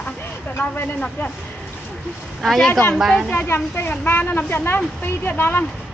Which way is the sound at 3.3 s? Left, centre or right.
Left.